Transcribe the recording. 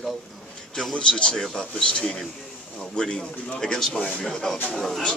John, what does it say about this team winning against Miami without Rose?